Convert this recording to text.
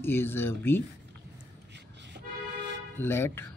Is V. Let